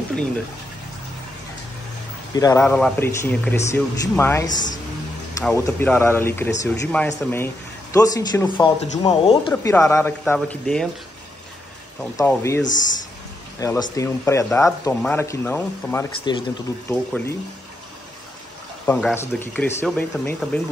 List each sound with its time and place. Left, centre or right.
2.3 s speech: centre
9.5 s speech: centre
12.0 s speech: centre
18.9 s speech: centre